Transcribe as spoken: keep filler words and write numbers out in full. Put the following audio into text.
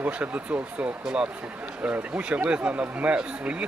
Ще до цього всього колапсу. Е, Буча визнана в ме- в своїх.